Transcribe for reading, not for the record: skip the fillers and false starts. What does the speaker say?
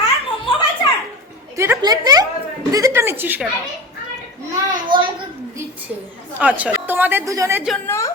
তুই এটা প্লেট নে, দিদিরটা নিচ্ছিস কেন? না, ও আমাকে দিচ্ছে। আচ্ছা, তোমাদের দুজনের জন্য।